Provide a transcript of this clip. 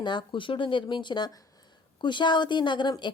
కుశుడు నిర్మించిన కుషావతి నగరం.